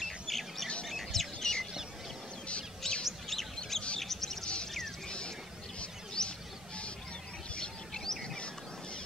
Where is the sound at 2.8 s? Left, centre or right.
Centre.